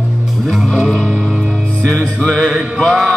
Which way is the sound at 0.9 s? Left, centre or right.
Right.